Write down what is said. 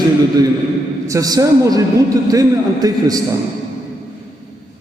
Людини. Це все може бути тими антихристами.